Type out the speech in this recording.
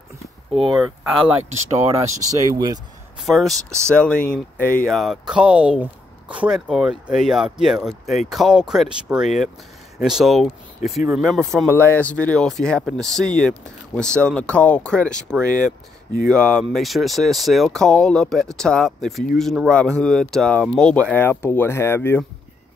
Or I like to start, I should say, with first selling a call credit or a call credit spread. And so if you remember from my last video, if you happen to see it, when selling a call credit spread, you make sure it says sell call up at the top if you're using the Robinhood mobile app or what have you.